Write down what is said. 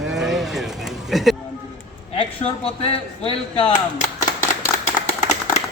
100-র পথে welcome.